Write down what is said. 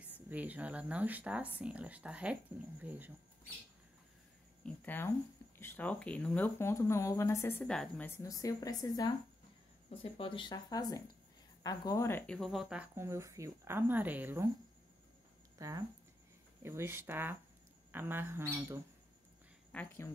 Vejam, ela não está assim, ela está retinha, vejam. Então, está ok. No meu ponto não houve necessidade, mas se no seu precisar, você pode estar fazendo. Agora, eu vou voltar com o meu fio amarelo, tá? Eu vou estar amarrando aqui um